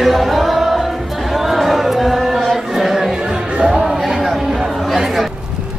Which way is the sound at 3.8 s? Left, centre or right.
Centre.